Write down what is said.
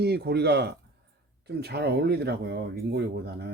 고리가 좀 잘 어울리더라고요. 링고리보다는.